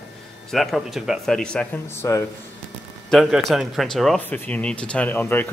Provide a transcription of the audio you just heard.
So that probably took about 30 seconds. So don't go turning the printer off if you need to turn it on very quickly.